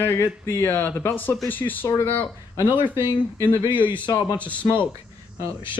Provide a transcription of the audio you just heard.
I get the belt slip issue sorted out. Another thing, in the video you saw a bunch of smoke.